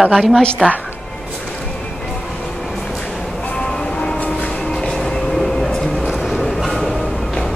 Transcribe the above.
がありました。